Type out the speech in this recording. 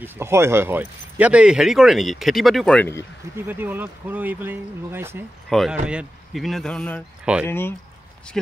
হয়, ইয়াত এই হেৰি কৰে নেকি, খেতি বাতিও কৰে নেকি? খেতি বাতি অলপ সৰু এইফালে লগাইছে। আৰু ইয়াত বিভিন্ন ধৰণৰ ট্ৰেইনিং।